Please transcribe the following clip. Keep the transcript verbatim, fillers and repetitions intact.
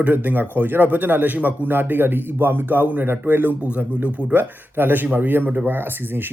မဒရစ်အသင်းကခေါ်ယူ။အဲ့တော့ပြောချင်တာလက်ရှိမှာကူနာတေကဒီအီဘာမီကာဦးနဲ့ဒါတွဲလုံးပုံစံမျိုးလုပ်ဖို့အတွက်ဒါလက်ရှိမှာ Real Madrid ကအစီအစဉ်ရှိ။